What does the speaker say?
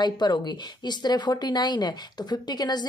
पर होगी। इस तरह 49 है तो 50 के नज़दीक।